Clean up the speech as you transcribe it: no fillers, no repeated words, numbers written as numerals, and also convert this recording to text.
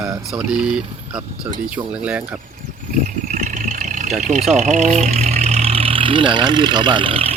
สวัสดีครับ สวัสดีช่วงแลงๆ ครับ จากช่วงเช้าเฮามีหน้างานอยู่แถวบ้านนะครับ